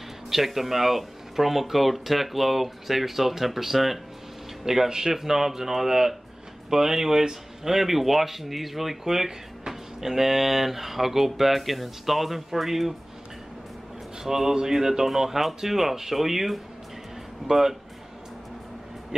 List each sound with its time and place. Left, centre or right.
0.3 s speech: centre
4.6 s speech: centre
14.2 s speech: centre